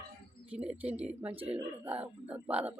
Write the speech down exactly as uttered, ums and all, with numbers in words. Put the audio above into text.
తినే తిండి మంచినీళ్ళు కూడా తాగకుండా బాధప.